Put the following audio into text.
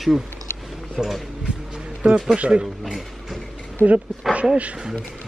Салат. Давай, пошли. Уже предвкушаешь? Да.